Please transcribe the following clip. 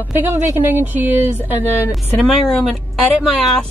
Pick up a bacon, egg, and cheese, and then sit in my room and edit my ass.